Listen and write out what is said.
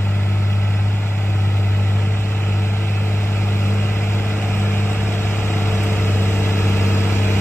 (no speech)